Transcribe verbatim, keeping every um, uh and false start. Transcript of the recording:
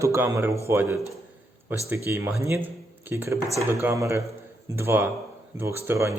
Камери входять ось такий магніт, який кріпиться до камери, два двохсторонні.